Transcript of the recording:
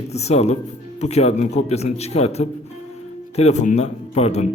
Çıktısı alıp bu kağıdın kopyasını çıkartıp telefonuna, pardon.